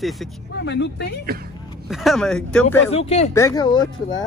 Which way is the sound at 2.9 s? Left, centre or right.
Centre.